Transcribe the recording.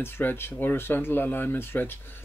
Stretch, horizontal alignment stretch.